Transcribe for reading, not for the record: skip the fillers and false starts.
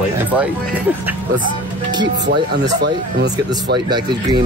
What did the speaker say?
And flight. Let's keep flight on this flight and let's get this flight back to Green.